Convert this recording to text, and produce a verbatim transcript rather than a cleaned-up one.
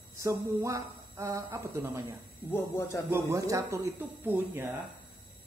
Semua uh, apa tuh namanya? Buah-buah catur itu, Buah-buah catur itu punya.